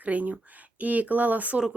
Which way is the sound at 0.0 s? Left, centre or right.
Right.